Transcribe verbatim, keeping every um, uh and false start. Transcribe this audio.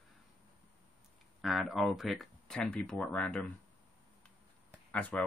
And I will pick ten people at random as well.